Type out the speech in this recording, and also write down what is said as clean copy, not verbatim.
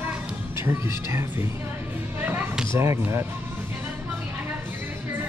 Turkish taffy. Zagnut.